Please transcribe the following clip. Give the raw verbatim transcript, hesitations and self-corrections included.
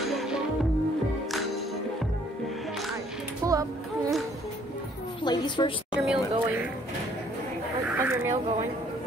Alright, pull up. Ladies first. Your meal going? How's your meal going?